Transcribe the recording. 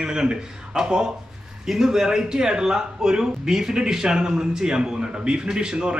നിങ്ങൾ കണ്ട്. അപ്പോ ഇന്ന് വെറൈറ്റി ആയിട്ടുള്ള ഒരു ബീഫിന്റെ ഡിഷാണ് നമ്മൾ ഇന്ന് ചെയ്യാൻ പോകുന്നത് കേട്ടോ. ബീഫിന്റെ ഡിഷ് എന്ന് പറഞ്ഞു.